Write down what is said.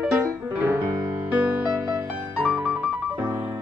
(no speech)